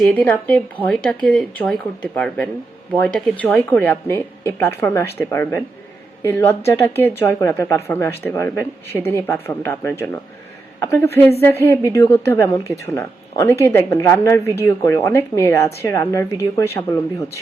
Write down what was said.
যেদিন আপনি ভয়টাকে জয় করতে পারবেন, ভয়টাকে জয় করে আপনি এই প্ল্যাটফর্মে আসতে পারবেন, এই লজ্জাটাকে জয় করে আপনার প্ল্যাটফর্মে আসতে পারবেন, সেদিন এই প্ল্যাটফর্মটা আপনার জন্য। আপনাকে ফেস দেখিয়ে ভিডিও করতে হবে এমন কিছু না। অনেকেই দেখবেন রান্নার ভিডিও করে, অনেক মেয়েরা আছে রান্নার ভিডিও করে স্বাবলম্বী হচ্ছে।